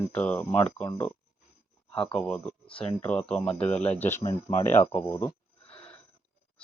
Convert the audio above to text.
ಮಾಡಿಕೊಂಡು ಹಾಕೋಬೋದು. ಸೆಂಟ್ರು ಅಥವಾ ಮಧ್ಯದಲ್ಲಿ ಅಡ್ಜಸ್ಟ್ಮೆಂಟ್ ಮಾಡಿ ಹಾಕೋಬೋದು.